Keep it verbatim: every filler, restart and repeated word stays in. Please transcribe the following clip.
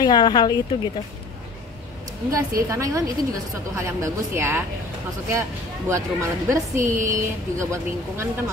Hal-hal itu gitu. Enggak sih, karena itu kan itu juga sesuatu hal yang bagus ya. Maksudnya buat rumah lebih bersih, juga buat lingkungan kan.